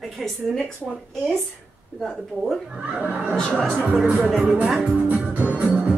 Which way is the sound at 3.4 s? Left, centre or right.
Centre.